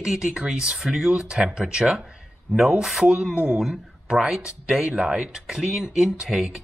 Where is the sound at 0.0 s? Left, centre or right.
Centre.